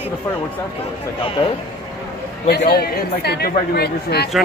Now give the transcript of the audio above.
The fireworks afterwards, like out there? Like oh, in like the regular original.